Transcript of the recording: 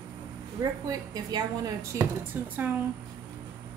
Real quick, if y'all want to achieve the two-tone,